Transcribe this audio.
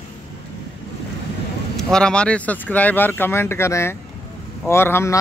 और हमारे subscriber comment करें और हम ना।